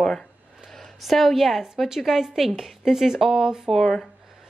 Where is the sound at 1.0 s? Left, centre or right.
Centre.